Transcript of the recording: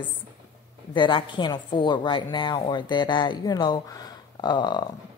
That I can't afford right now, or that I, you know,